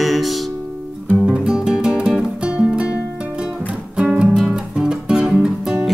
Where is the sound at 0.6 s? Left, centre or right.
Right.